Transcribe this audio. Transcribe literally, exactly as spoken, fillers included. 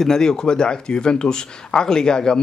Naadiga kubadda cagta Juventus caqligaaga.